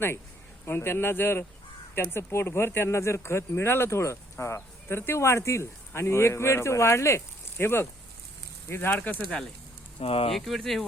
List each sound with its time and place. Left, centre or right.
0.6 s speech: left
10.3 s speech: centre